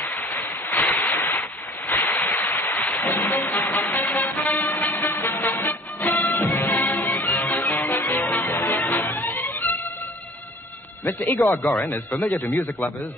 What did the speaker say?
Mr. Igor Gorin is familiar to music lovers